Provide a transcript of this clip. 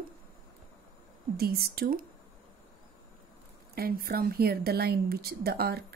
These two, and from here the line which the arc